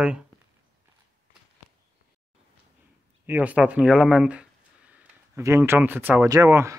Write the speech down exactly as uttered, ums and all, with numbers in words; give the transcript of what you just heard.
I ostatni element wieńczący całe dzieło.